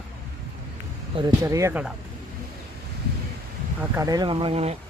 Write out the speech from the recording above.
ഒരു ചെറിയ കട. ആ കടയിൽ നമ്മളിങ്ങനെ.